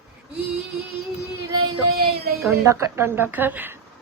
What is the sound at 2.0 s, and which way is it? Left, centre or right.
Speech, right.